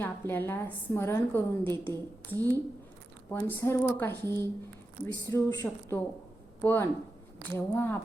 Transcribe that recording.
आपल्याला स्मरण करून देते की आपण सर्व काही विसरू शकतो, पण जेव्हा.